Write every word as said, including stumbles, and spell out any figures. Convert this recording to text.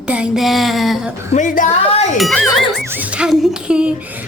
ต่างดาว ไม่ได้ ฉันคือ